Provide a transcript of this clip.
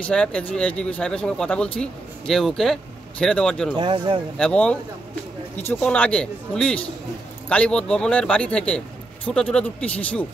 সাহেব, এসডিপি সাহেবের সঙ্গে কথা বলছি যে ওকে ছেড়ে দেওয়ার জন্য। এবং কিছুক্ষণ আগে পুলিশ কালীপদ বর্মনের বাড়ি থেকে ছোট ছোট দুটি শিশু।